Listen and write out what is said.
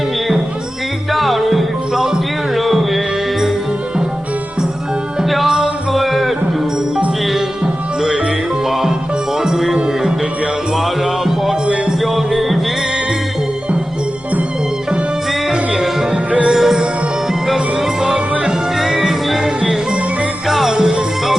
ဂီတတွေစောင့်ကြည့်လို့ ပြောင်းလဲတူရှင်ຫນွေပါပေါ်တွင်ဝင်တကြံမာလာပေါ်တွင်ပြောနေသည် တင်းရင်လေ တလူပေါ်တွင်တင်းရင်ဂီတတွေစောင့်